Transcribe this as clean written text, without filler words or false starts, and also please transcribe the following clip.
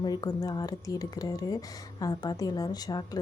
தமிழுக்கு வந்து ஆரத்தி எடுக்கிறாரு. அதை பார்த்து எல்லோரும் ஷாக்கில்.